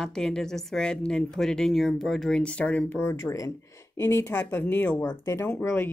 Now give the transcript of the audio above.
The end of the thread and then put it in your embroidery and start embroidering. Any type of needlework. They don't really